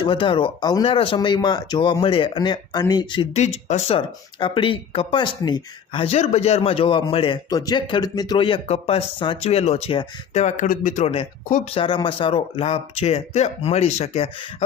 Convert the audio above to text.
વધારો આવનારા સમયમાં જોવા મળે અને આની સીધી જ અસર આપણી કપાસની હાજર બજારમાં જોવા મળે, તો જે ખેડૂત મિત્રોએ કપાસ સાચવેલો છે તેવા ખેડૂત મિત્રોને ખૂબ સારામાં સારો લાભ છે તે મળી શકે.